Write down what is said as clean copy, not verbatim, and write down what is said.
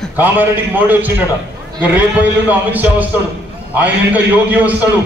కామారెడ్డికి మోడీ వచ్చిండట, ఇక రేపు ఎల్లుండి అమిత్ షా వస్తాడు, ఆయన ఇంకా యోగి వస్తాడు.